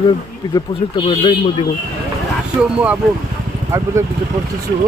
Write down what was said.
भित्र पसेर तपाईँहरूलाई म देखाउँछु। सो म अब हाट बजारभित्र पस्दैछु हो।